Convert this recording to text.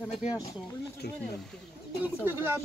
ما فيهاش صوت.